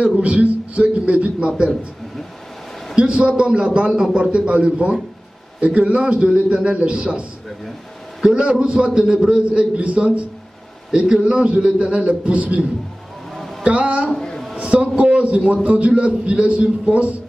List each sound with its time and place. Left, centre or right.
0.0 s a man's voice: right
3.0 s a man's voice: right
3.9 s a man's voice: centre
4.2 s a man's voice: right
8.3 s a man's voice: right
9.3 s a man's voice: right
10.9 s a man's voice: centre
13.7 s a man's voice: right